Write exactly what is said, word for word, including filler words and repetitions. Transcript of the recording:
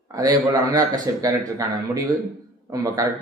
அதே போல் அனுராக் கஷ்யப் கேரக்டருக்கான முடிவு ரொம்ப கரெக்டாக.